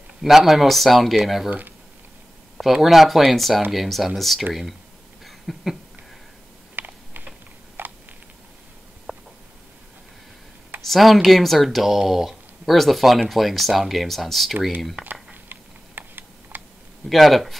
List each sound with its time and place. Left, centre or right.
0.2 s speech: centre
2.5 s speech: centre
5.2 s a sound: centre
6.7 s typing: right
7.8 s a sound: right
9.1 s a sound: centre
10.8 s speech: centre
15.4 s typing: right
17.1 s speech: centre